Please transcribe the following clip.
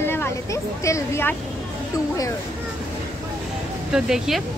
वाले थे, still we are two here. तो देखिए।